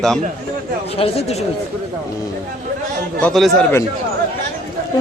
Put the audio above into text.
দাম 1450। কত ছাড়বেন?